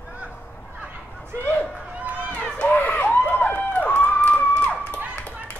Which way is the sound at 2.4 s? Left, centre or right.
Left.